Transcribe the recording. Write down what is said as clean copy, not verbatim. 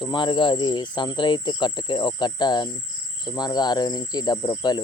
సుమారుగా అది సంతలో అయితే కట్టకి ఒక కట్ట సుమారుగా 60 నుంచి 70 రూపాయలు.